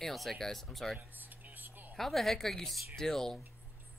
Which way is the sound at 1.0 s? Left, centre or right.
Right.